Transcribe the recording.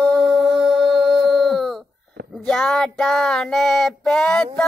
जाटाने पे।